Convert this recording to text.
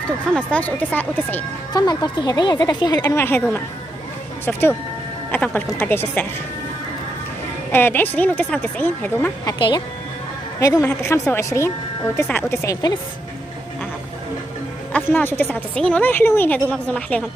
15 و99. فما ال partie هذيا زاد فيها الأنواع هذوما، شفتوه؟ اتنقل لكم قداش السعر. ب 20 و99 هذوما هكايا، هذوما هكا 25 و99 فلس، 12 و99. والله حلوين هذوما، غزو محلاهم.